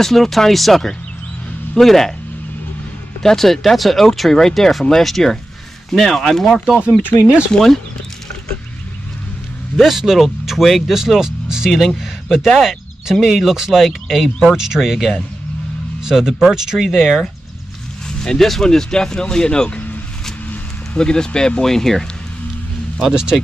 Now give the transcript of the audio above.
This little tiny sucker. Look at that. That's an oak tree right there from last year. Now, I marked off in between this one, this little twig, this little seedling, but that to me looks like a birch tree again. So the birch tree there, and this one is definitely an oak. Look at this bad boy in here. I'll just take